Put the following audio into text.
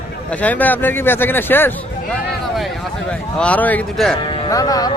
শামীম ভাই, আপনার কি বেচা কিনা শেষ? না ভাই, আছে ভাই। ও, আরো এক দুটা? না না, আরো।